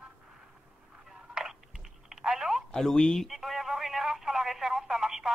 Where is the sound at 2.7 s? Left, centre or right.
Centre.